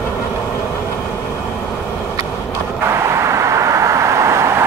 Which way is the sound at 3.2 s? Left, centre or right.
Right.